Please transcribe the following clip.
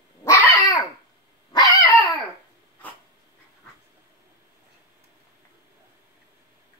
(no speech)